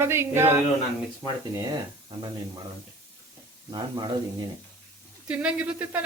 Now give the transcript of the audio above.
ಅದು ಹಿಂಗ. ಇರು ಇರು, ನಾನು ಮಿಕ್ಸ್ ಮಾಡ್ತೀನಿ, ಆಮೇಲೆ ನೀನು ಮಾಡುವಂತೆ. ನಾನು ಮಾಡೋದು ಹಿಂಗೇನೆ. ತಿನ್ನಂಗಿರುತ್ತೆ ತಾನೆ.